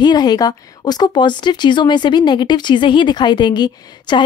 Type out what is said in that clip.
ही रहेगा। उसको पॉजिटिव चीज़ों में से भी नेगेटिव चीज़ें ही दिखाई देंगी, चाहे।